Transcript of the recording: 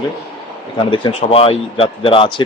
এখানে দেখছেন সবাই যাত্রী যারা আছে।